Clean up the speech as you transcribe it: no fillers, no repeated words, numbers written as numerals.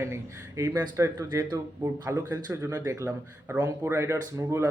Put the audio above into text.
এই ম্যাচটা একটু যেহেতু ভালো খেলছে ওই জন্য দেখলাম। রংপুর রাইডার্স নুরুল।